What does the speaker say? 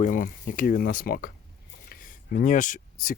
Який він на смак. Мені аж цікаво.